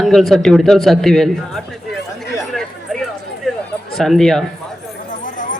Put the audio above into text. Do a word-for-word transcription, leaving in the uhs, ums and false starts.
ஆண்கள் சட்டி பிடித்தல் சக்திவேல், சந்தியா.